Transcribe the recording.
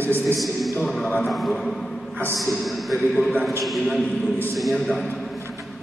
Se stessimo intorno alla tavola a sera per ricordarci di un amico che se n'è andato.